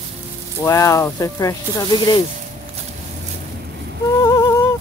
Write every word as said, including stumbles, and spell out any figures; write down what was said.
Wow, so fresh. Look how big it is. Oh.